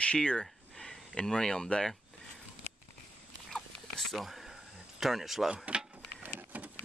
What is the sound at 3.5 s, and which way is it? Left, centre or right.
Dog, centre.